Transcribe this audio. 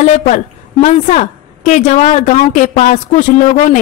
पर मनसा के जवार गांव के पास कुछ लोगों ने।